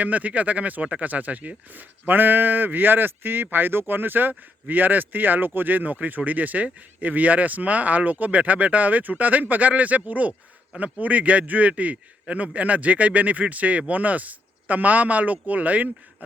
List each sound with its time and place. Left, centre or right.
0.0 s speech: right